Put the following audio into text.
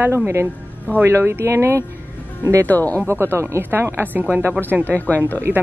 Miren, Hobby Lobby tiene de todo, un pocotón, y están a 50% de descuento. Y